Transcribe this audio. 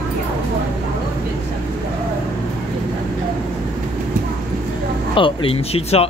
207车。